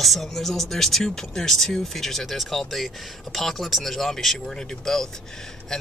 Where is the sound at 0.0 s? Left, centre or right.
Centre.